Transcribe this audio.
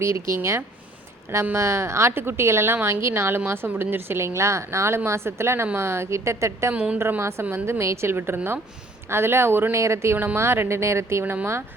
இருக்கீங்க? நம்ம ஆட்டுக்குட்டிகளெல்லாம் வாங்கி 4 மாதம் முடிஞ்சிருச்சு இல்லைங்களா? 4 மாதத்தில் நம்ம கிட்டத்தட்ட 3.5 மாதம் வந்து மேய்ச்சல் விட்டுருந்தோம். அதில் ஒரு நேர தீவனமாக, 2 நேர தீவனமாக.